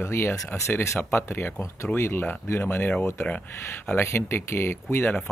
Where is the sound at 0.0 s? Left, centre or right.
Left.